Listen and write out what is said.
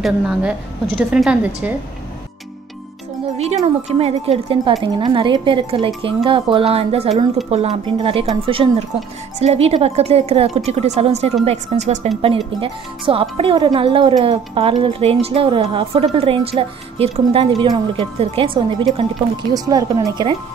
இருந்தாங்க. கொஞ்சம் டிஃப்ரெண்ட்டாக இருந்துச்சு. ஸோ இந்த வீடியோ நான் முக்கியமாக எதுக்கு எடுத்தேன்னு பார்த்தீங்கன்னா, நிறைய பேருக்கு லைக் எங்கே போகலாம், எந்த சலூனுக்கு போகலாம் அப்படின்ற நிறைய கன்ஃபியூஷன் இருக்கும். சில வீட்டு பக்கத்தில் இருக்கிற குட்டி குட்டி சலூன்ஸ்லேயே ரொம்ப எக்ஸ்பென்சிவாக ஸ்பெண்ட் பண்ணியிருப்பீங்க. ஸோ அப்படி ஒரு நல்ல ஒரு பார்லர் ரேஞ்சில், ஒரு அஃபோர்டபுள் ரேஞ்சில் இருக்கும் தான் இந்த வீடியோ நான் உங்களுக்கு எடுத்திருக்கேன். ஸோ இந்த வீடியோ கண்டிப்பாக உங்களுக்கு யூஸ்ஃபுல்லாக இருக்கும்னு நினைக்கிறேன்.